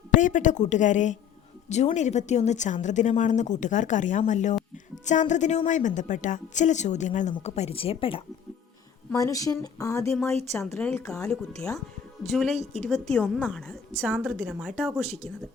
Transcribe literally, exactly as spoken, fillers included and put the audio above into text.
പ്രിയപ്പെട്ട കൂട്ടുകാരെ, ജൂൺ ഇരുപത്തിയൊന്ന് ചാന്ദ്രദിനമാണെന്ന് കൂട്ടുകാർക്കറിയാമല്ലോ. ചാന്ദ്രദിനവുമായി ബന്ധപ്പെട്ട ചില ചോദ്യങ്ങൾ നമുക്ക് പരിചയപ്പെടാം. മനുഷ്യൻ ആദ്യമായി ചന്ദ്രനിൽ കാലുകുത്തിയ ജൂലൈ ഇരുപത്തിയൊന്നാണ് ചാന്ദ്രദിനമായിട്ട് ആഘോഷിക്കുന്നത്.